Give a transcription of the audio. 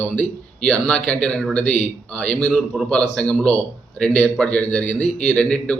ఉంది. ఈ అన్నా క్యాంటీన్ అనేటువంటిది ఎమ్మిగనూరు పురపాలక సంఘంలో రెండు ఏర్పాటు చేయడం జరిగింది. ఈ రెండింటిని.